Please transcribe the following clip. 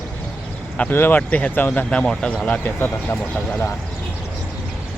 आपल्याला वाटतं ह्याचा धंदा मोठा झाला, त्याचा धंदा मोठा झाला.